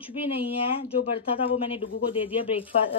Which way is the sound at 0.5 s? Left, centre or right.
Left.